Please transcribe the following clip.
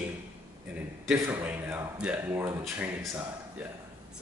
In a different way now, more on the training side. Yeah.